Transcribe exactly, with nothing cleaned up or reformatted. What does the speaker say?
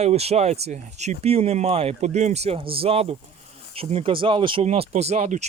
Лишається, чіпів немає. Подивимося ззаду, щоб не казали, що в нас позаду.